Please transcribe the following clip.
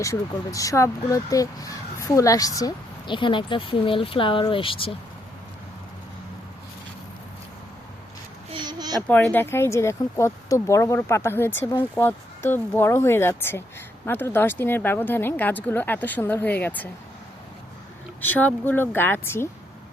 শুরু করবে। সবগুলোতে ফুল আসছে, এখানে একটা ফিমেল ফ্লাওয়ারও এসছে। তারপরে দেখাই যে দেখুন কত বড় বড় পাতা হয়েছে এবং কত বড় হয়ে যাচ্ছে। মাত্র 10 দিনের ব্যবধানে গাছগুলো এত সুন্দর হয়ে গেছে। সবগুলো গাছই।